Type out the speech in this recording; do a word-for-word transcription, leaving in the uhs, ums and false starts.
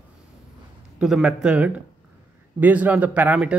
to the method based on the parameters.